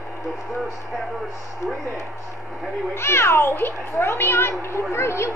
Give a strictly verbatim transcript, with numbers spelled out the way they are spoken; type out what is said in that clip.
The first ever straight edge heavyweight Ow! He threw me on. He threw you.